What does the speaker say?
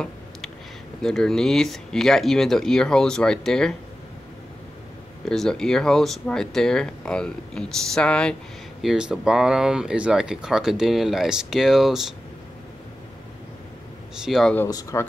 And underneath, you got even the ear holes right there. There's the ear holes right there on each side. Here's the bottom. It's like a crocodilian like scales. See all those